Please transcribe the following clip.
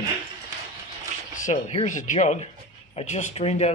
So here's a jug. I just drained out.